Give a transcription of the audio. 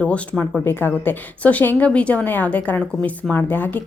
Roast ಮಾಡ್ಕೊಳ್ಬೇಕಾಗುತ್ತೆ. So ಶೇಂಗಾ ಬೀಜವನ್ನು ಯಾವುದೇ ಕಾರಣಕ್ಕೂ ಮಿಸ್ ಮಾಡದೆ ಹಾಕಿ.